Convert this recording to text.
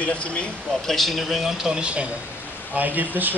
Repeat after me while placing the ring on Tony's finger. I give this